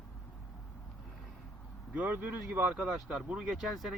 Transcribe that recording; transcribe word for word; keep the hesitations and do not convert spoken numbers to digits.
Gördüğünüz gibi arkadaşlar, bunu geçen sene